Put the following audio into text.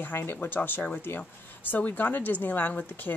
Behind it, which I'll share with you. So we'd gone to Disneyland with the kids.